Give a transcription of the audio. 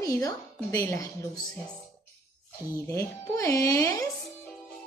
De las luces. Y después.